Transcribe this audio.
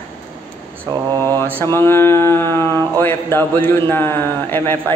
So sa mga OFW na MFI.